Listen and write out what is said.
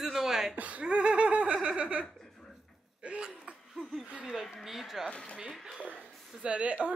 In the way. Did he like knee dropped me? Was that it? Oh.